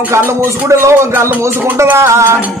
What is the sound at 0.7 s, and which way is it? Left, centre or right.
Speech, right.